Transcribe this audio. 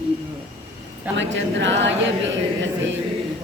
రామచంద్రాయ వేదసే.